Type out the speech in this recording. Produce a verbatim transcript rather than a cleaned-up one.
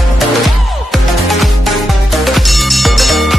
(no speech)